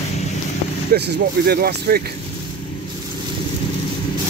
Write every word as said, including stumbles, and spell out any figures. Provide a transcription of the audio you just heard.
This is what we did last week.